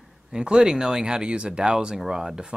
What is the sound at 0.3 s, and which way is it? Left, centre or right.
Speech, centre.